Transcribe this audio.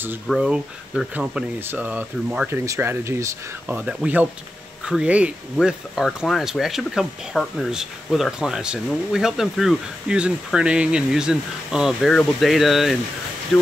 Grow their companies through marketing strategies that we helped create with our clients. We actually become partners with our clients, and we help them through using printing and using variable data and